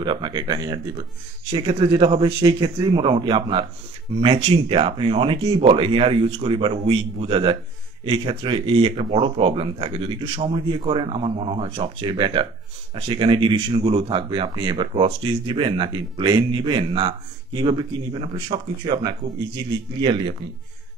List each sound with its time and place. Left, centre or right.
0.0 s speech: centre